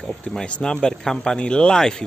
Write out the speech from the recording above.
Optimize number, company life.